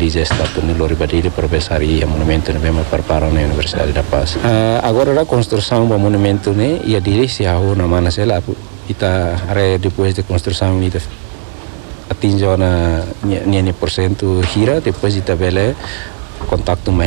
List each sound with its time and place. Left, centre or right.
0.0 s speech: centre
8.1 s speech: centre
12.1 s speech: centre